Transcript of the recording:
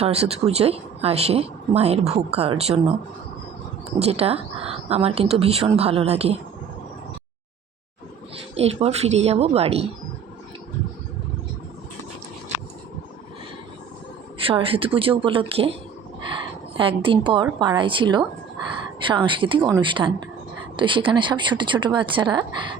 সরস্বতী পুজোয় আসে মায়ের ভোগ খাওয়ার জন্য, যেটা আমার কিন্তু ভীষণ ভালো লাগে। এরপর ফিরে যাব বাড়ি। সরস্বতী পুজো উপলক্ষে একদিন পর পাড়ায় ছিল সাংস্কৃতিক অনুষ্ঠান। তো সেখানে সব ছোটো ছোটো বাচ্চারা।